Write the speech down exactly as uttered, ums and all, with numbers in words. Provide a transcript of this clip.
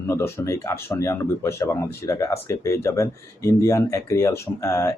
দশমিক আটশো নিরানব্বই পয়সা বাংলাদেশি টাকা আজকে পেয়ে যাবেন। ইন্ডিয়ান এক রিয়াল।